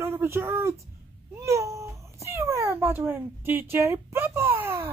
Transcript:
Shirts. No, see you where I'm doing DJ. Bye bye.